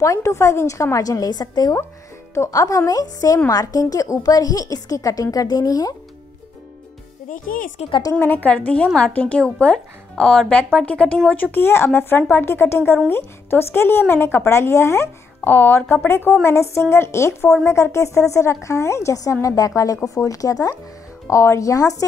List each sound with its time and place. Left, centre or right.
0.0 s a woman's voice: left
0.9 s a woman's voice: left
2.5 s a woman's voice: left
2.9 s a woman's voice: left
8.2 s a woman's voice: left
8.5 s a woman's voice: left
10.9 s a woman's voice: left
11.5 s a woman's voice: left
15.4 s a woman's voice: left
16.4 s speech: left
19.4 s a woman's voice: left
21.3 s a woman's voice: left